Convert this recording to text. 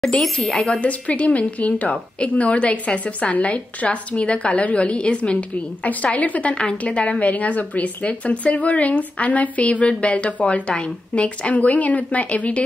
For day 3, I got this pretty mint green top. Ignore the excessive sunlight. Trust me, the color really is mint green. I've styled it with an anklet that I'm wearing as a bracelet, some silver rings, and my favorite belt of all time. Next, I'm going in with my everyday